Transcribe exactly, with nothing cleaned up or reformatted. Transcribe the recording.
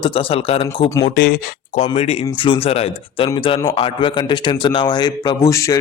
असाल, कारण खूप मोठे कॉमेडी इन्फ्लुएन्सर आहेत. तर मित्रांनो, आठव्या कंटेस्टंटचं नाव आहे प्रभू.